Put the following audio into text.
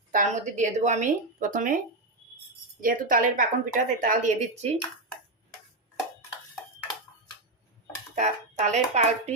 তার মধ্যে দিয়ে দেবো আমি প্রথমে, যেহেতু তালের পাকন পিঠা তাই তাল দিয়ে দিচ্ছি। তালের পাল্পটি।